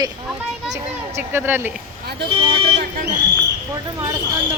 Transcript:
ಚಿಕ್ಕದ್ರಲ್ಲಿ. ಅದು ಫೋಟೋ ಮಾಡಿಸ್ಕೊಂಡು.